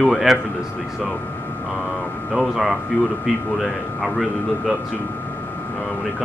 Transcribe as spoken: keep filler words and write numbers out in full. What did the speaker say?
Do it effortlessly. So um, those are a few of the people that I really look up to uh, when it comes.